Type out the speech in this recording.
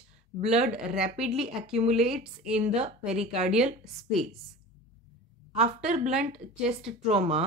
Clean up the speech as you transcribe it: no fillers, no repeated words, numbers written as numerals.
Blood rapidly accumulates in the pericardial space. After blunt chest trauma,